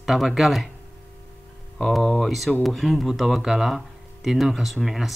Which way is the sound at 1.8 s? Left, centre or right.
Centre.